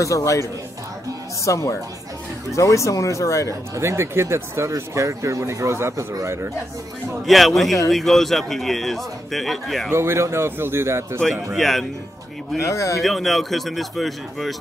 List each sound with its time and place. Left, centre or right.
0.0 s speech: left
3.4 s speech: right
7.2 s a man's voice: centre
9.8 s speech: right
11.5 s a man's voice: centre
12.5 s speech: left
13.0 s a man's voice: centre